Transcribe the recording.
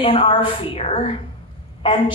In our fear and